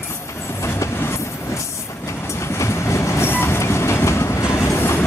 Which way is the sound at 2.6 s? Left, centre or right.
Left.